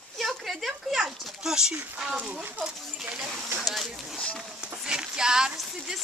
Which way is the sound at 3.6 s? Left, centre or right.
Centre.